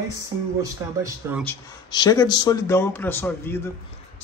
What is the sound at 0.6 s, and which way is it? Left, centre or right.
Speech, centre.